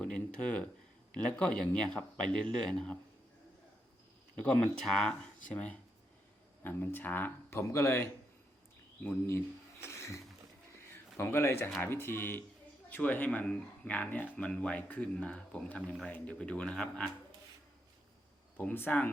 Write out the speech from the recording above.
กด enter แล้วก็อย่างเงี้ยครับไปเรื่อยๆนะครับ แล้วก็มันช้าใช่ไหมมันช้า ผมก็เลยหงุดหงิด ผมก็เลยจะหาวิธีช่วยให้มันงานเนี้ยมันไวขึ้นนะ ผมทำอย่างไร เดี๋ยวไปดูนะครับอ่ะผมสร้าง